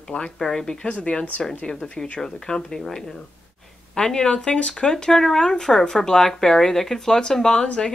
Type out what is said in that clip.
BlackBerry because of the uncertainty of the future of the company right now. And, you know, things could turn around for BlackBerry. They could float some bonds. They